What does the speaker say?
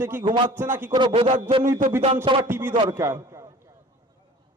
কি ঘুমাচ্ছে না কি করে বোঝার জন্যই তো বিধানসভা টিভি দরকার।